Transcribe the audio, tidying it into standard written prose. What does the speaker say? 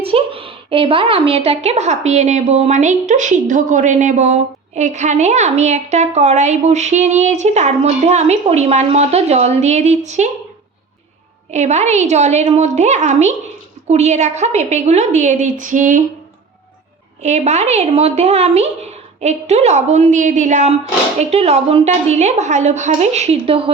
এবার আমি এটাকে ভাপিয়ে নেব, মানে একটু সিদ্ধ করে নেব। এখানে আমি একটা কড়াই বসিয়ে নিয়েছি, তার মধ্যে আমি পরিমাণ মতো জল দিয়ে দিচ্ছি। এবার এই জলের মধ্যে আমি কুড়িয়ে রাখা পেঁপেগুলো দিয়ে দিচ্ছি। এবার এর মধ্যে আমি একটু লবণ দিয়ে দিলাম। একটু লবণটা দিলে ভালোভাবে সিদ্ধ।